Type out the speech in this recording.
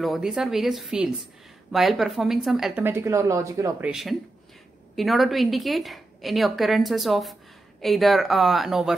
These are various fields while performing some arithmetical or logical operation in order to indicate any occurrences of either an overflow.